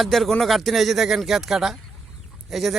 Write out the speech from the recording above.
খাদ্যের কোনো ঘাটতি নেই। এই যে দেখেন ক্ষেত কাটা, এই যে।